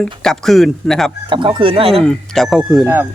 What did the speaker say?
กลับคืนนะครับ กลับเข้าคืนด้วยนะ กลับเข้าคืน ครับ